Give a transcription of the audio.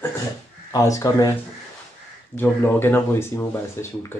आज का मैं जो व्लॉग है ना वो इसी मोबाइल से शूट कर।